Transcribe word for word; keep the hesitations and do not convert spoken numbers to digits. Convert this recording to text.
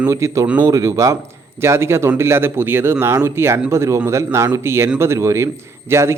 എണ്ണൂറ്റി തൊണ്ണൂറ് രൂപ. ജാതിക്ക തൊണ്ടില്ലാതെ പുതിയത് നാനൂറ്റി അൻപത് രൂപ മുതൽ നാനൂറ്റി എൺപത് രൂപ വരെയും. ജാതിക്ക.